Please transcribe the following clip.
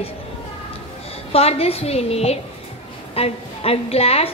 For this we need a glass.